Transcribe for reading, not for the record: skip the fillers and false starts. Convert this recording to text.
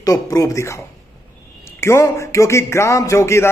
तो प्रूफ दिखाओ। क्यों? क्योंकि ग्राम चौकीदार।